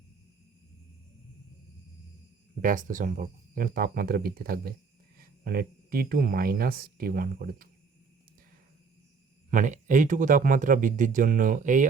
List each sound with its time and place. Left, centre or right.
2.6 s speech: right
9.5 s speech: right